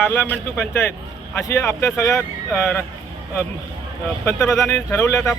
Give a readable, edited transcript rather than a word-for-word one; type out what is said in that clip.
Parliament to panchayat अशी आपल्या सगळ्या पंतप्रधानांनी ठरवल्या त्या.